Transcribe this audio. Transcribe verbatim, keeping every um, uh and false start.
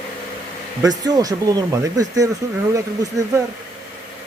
Без цього ще було нормально. Якби цей регулятор був сюди вверх,